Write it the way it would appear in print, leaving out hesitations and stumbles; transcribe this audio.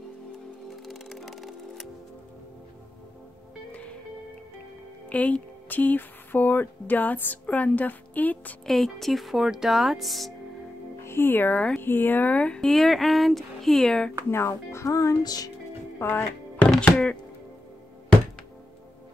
84 dots round of it, 84 dots here, here, here and here. Now punch by puncher.